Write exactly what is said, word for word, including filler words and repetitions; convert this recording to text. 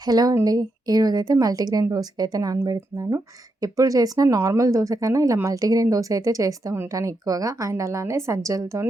Hello అండి. ఈరోజైతే multigrain దోసకైతే నానబెడుతున్నాను. ఎప్పుడు చేసినా నార్మల్ దోస కన్నా ఇలా మల్టీగ్రెయిన్ దోస అయితే చేస్తూ ఉంటాను ఎక్కువగా. అండ్ అలానే సజ్జలతోని.